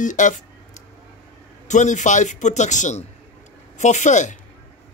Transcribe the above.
25 protection for fair.